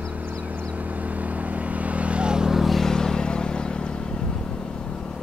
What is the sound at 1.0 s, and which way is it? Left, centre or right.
Vehicle, right.